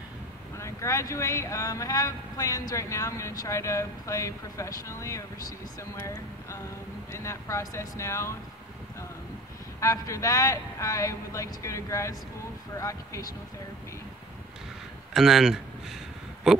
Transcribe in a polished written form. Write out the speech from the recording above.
When I graduate, I have plans right now. I'm going to try to play professionally overseas somewhere in that process now. After that, I would like to go to grad school for occupational therapy. And then, what